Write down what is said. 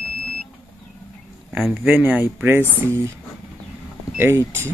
And then I press 8.